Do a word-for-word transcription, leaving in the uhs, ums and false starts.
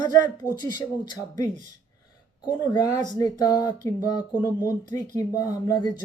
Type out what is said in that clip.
হাজার পঁচিশ এবং ছাব্বিশ কোনো রাজনেতা কিংবা কোনো মন্ত্রী কিংবা আমলাদের।